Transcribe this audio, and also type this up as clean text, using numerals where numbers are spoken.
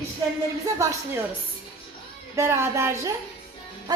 İşlemlerimize başlıyoruz. Beraberce.